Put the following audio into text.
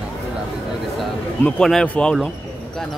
Kula vizuri sana. Umekuwa nayo for how long? Nikaa.